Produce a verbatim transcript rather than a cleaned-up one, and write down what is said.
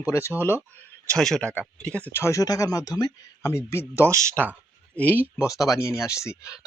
পড়েছে হলো ছয়শো টাকা, ঠিক আছে? ছয়শো টাকার মাধ্যমে আমি দশটা এই বস্তা বানিয়ে নিয়ে আসছি।